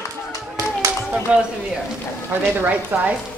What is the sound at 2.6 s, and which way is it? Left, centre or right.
Speech, right.